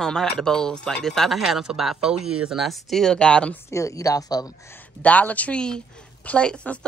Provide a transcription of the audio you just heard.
I got the bowls like this. I done had them for about 4 years and I still got them, still eat off of them. Dollar Tree plates.